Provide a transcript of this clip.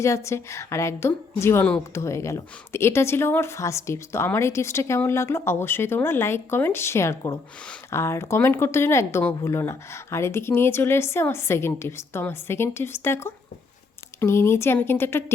যাচ্ছে আর একদম জীবাণুমুক্ত হয়ে গেল। তো এটা ছিল আমার ফার্স্ট টিপস। তো আমার এই টিপসটা কেমন লাগলো অবশ্যই তোমরা like, comment, share করো, আর কমেন্ট করতে যেন একদমও ভুলো না। আর এদিকে নিয়ে চলে এসেছে আমার সেকেন্ড টিপস। তো আমার সেকেন্ড টিপস দেখো, নিয়ে নিয়েছি আমি কিন্তু একটা।